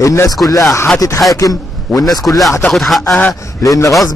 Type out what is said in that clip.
الناس كلها هتتحاكم والناس كلها هتاخد حقها، لأن غصب.